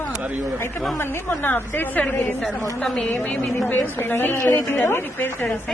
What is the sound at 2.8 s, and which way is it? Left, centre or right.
Speech, centre.